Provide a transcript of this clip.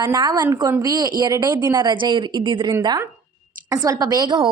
ನಾವು ಅಂದ್ಕೊಂಡ್ವಿ 2 ದಿನ ರಜೆ ಇದ್ದಿದ್ದರಿಂದ ಸ್ವಲ್ಪ ಬೇಗ.